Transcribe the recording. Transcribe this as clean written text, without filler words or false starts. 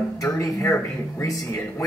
Dirty hair being greasy and